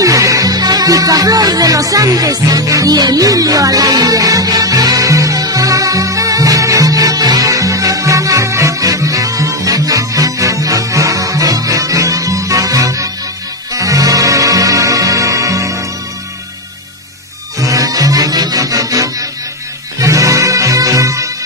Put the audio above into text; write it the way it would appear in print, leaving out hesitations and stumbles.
Picaflor de los Andes y Emilio Alanya.